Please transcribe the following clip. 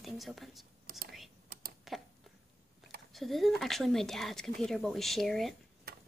Things open. Sorry. Okay. So this is actually my dad's computer, but we share it.